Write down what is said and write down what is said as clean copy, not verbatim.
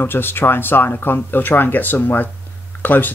He'll just try and sign he'll try and get somewhere closer.